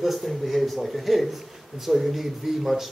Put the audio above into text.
This thing behaves like a Higgs, and so you need V much